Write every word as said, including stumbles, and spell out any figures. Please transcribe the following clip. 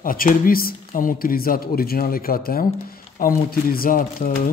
Acerbis, am utilizat originale K T M, am utilizat uh,